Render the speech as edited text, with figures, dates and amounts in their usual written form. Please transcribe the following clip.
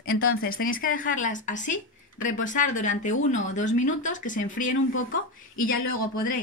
Entonces tenéis que dejarlas así, reposar durante 1 o 2 minutos, que se enfríen un poco y ya luego podréis.